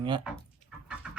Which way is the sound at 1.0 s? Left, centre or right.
Centre.